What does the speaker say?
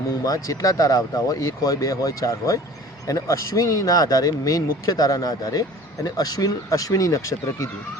સમૂહમાં જેટલા તારા આવતા હોય, એક હોય, બે હોય, ચાર હોય, એને અશ્વિનીના આધારે, મેઇન મુખ્ય તારાના આધારે એને અશ્વિની નક્ષત્ર કીધું.